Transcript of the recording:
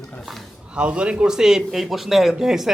House wiring করছে, এই portion দেখা।